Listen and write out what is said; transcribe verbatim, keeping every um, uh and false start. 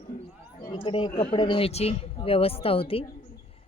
इकडे कपडे धुवायची व्यवस्था होती.